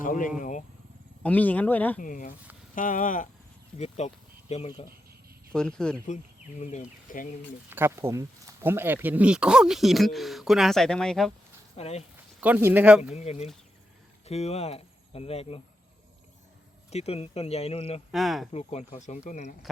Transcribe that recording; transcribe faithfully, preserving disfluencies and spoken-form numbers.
เขาเรียกเหงา อ๋อมีอย่างนั้นด้วยนะ อืมครับถ้าว่าหยุดตกเดี๋ยวมันก็ ฟื้นคืน ฟื้นเหมือนเดิมแข็งเหมือนเดิม ครับผม ผมแอบเห็นมีก้อนหิน เออ คุณอาใส่ทำไมครับ อะไร ก้อนหินนะครับ ก้อนหินก้อนหินคือว่าตอนแรกเนาะที่ต้นต้นใหญ่นู่นเนาะ อ่า ปลูกก่อนเขาสองต้นนั่นนะ